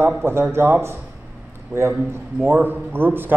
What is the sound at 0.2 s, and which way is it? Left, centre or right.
Speech, right.